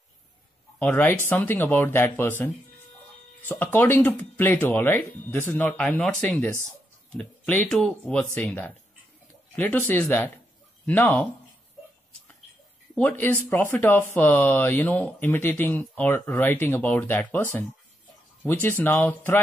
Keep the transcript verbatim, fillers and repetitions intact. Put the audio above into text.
or write something about that person? So according to Plato, all right, this is not, I'm not saying this. The Plato was saying that. Plato says that now, what is profit of, uh, you know, imitating or writing about that person, which is now thrice